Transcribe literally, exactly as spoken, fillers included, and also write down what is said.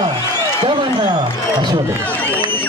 Gavana, ashe oleng.